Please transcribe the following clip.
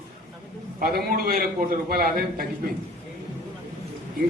13,000 కోట్ల రూపాయల ఆదాయం తగ్గిపోయింది.